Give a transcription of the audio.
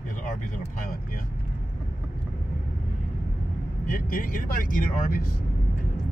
There's an Arby's and a Pilot, yeah. Anybody eat at Arby's?